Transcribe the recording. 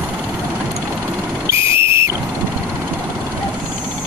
(no speech)